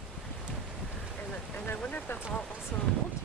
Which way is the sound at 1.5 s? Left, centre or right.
Left.